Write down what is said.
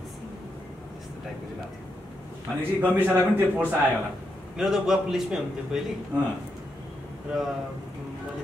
त्यस्तो टाइपको चाहिँ भएको थियो। भनेपछि गम्भीर सरलाई पनि त्यो फोर्स आयो होला। मेरो त बुवा पुलिसमै हुनुहुन्थ्यो पहिले र। मैले।